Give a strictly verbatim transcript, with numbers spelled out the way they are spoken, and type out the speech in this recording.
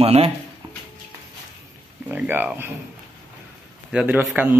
Né? Legal. A geladeira vai ficar.